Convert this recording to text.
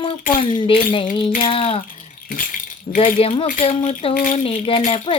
పొందినయ్యా. గజముఖముతోని Ganapati.